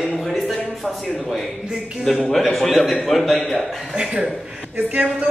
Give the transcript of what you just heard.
De mujer está bien fácil, güey. ¿De qué? ¿De mujer? Sí, Te pones de mujer. Puta y ya. Es que ya no tengo.